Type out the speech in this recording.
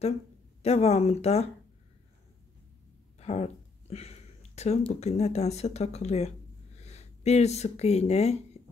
Devamında pardon, bugün nedense takılıyor. Bir sık iğne.